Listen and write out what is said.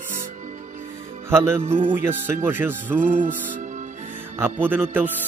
Aleluia, Senhor Jesus. Há poder no teu